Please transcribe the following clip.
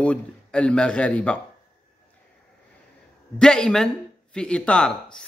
المغاربة. دائما في إطار.